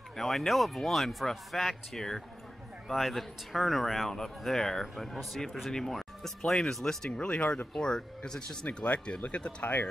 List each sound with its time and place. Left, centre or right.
0.1 s speech: centre
7.1 s speech: centre
8.6 s speech: left